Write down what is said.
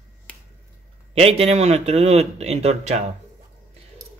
Y ahí tenemos nuestro nudo entorchado.